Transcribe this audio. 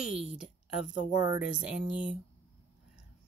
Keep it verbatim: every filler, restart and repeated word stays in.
Seed of the word is in you.